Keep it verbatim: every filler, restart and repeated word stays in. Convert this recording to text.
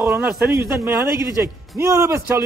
Olanlar senin yüzünden meyhaneye gidecek. Niye arabesk çalıyorsun?